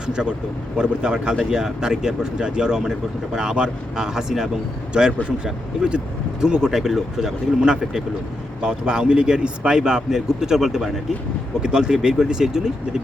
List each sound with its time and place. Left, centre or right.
0.1 s speech: centre
11.6 s speech: centre